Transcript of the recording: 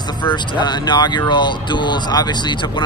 The first inaugural duels. Obviously, you took one.